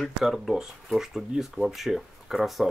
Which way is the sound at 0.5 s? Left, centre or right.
Centre.